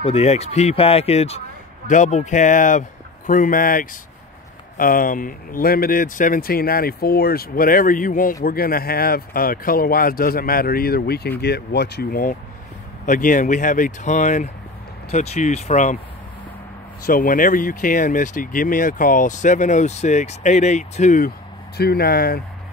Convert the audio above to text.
With the XP package, double cab, CrewMax, limited, 1794s, whatever you want, we're gonna have. Color-wise doesn't matter either. We can get what you want. Again, we have a ton to choose from. So whenever you can, Misty, give me a call, 706-882-29.